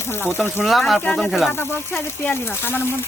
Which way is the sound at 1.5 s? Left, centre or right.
Left.